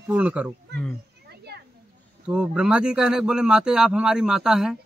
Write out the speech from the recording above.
पूर्ण करो। तो ब्रह्मा जी कहने बोले, माते आप हमारी माता हैं।